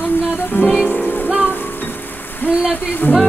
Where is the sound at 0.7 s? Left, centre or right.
Centre.